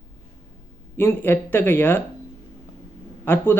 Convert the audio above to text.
எத்தகைய அற்புத.